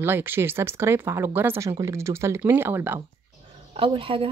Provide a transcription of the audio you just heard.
Like، share، subscribe، فعلوا الجرس عشان كل جديد يوصلك مني أول بأول. أول حاجة.